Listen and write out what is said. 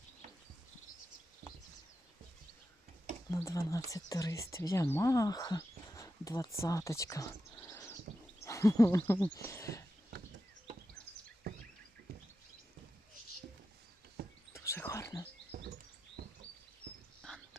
На 12 туристів. Ямаха, двадцяточка. Дуже гарно.